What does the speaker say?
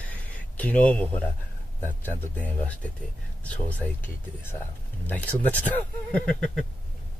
昨日もほら、なっちゃんと電話してて、詳細聞いててさ、泣きそうになっちゃった。